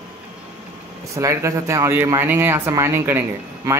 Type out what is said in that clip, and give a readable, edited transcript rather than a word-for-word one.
Slide कर सकते हैं। और ये माइनिंग है, यहाँ से माइनिंग करेंगे।